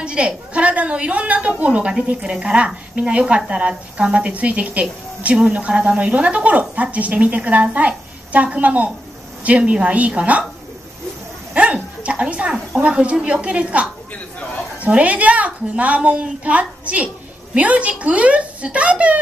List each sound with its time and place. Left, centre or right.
0.0 s speech: right
11.5 s speech: right
14.9 s speech: right